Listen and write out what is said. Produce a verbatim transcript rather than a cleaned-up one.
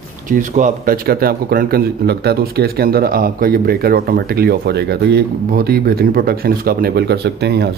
चीज़ को आप टच करते हैं, आपको करंट लगता है, तो उस केस के अंदर आपका ये breaker automatically off हो जाएगा। तो ये बहुत ही बेहतरीन प्रोटेक्शन इसको आप इनेबल कर सकते हैं यहाँ।